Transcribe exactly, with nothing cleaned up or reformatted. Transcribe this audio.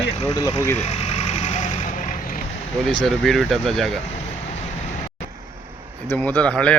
ರೋಡೆಲ್ಲ ಹೋಗಿದೆ. ಪೊಲೀಸರು ಬೀಡು ಬಿಟ್ಟಂಥ ಜಾಗ ಇದು. ಮೊದಲ ಹಳೆಯ.